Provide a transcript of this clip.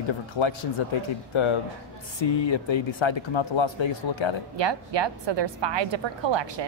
Different collections that they could see if they decide to come out to Las Vegas to look at it? Yep. So there's 5 different collections.